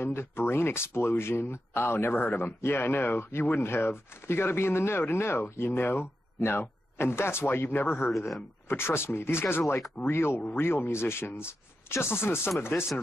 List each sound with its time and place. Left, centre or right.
0.0 s speech: left